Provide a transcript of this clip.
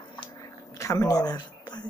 Coming in.